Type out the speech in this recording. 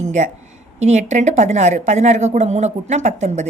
இங்கே. இனி 8 2 16, 16க்கு கூட 3 கூட்டினா 19.